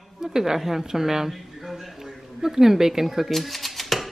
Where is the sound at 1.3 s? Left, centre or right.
Centre.